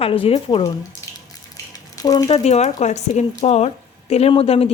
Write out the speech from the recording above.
কালো জিরে ফোড়ন। ফোড়নটা দেওয়ার কয়েক সেকেন্ড পর তেলের মধ্যে আমি।